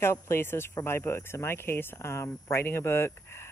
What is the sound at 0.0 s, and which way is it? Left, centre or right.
Speech, left.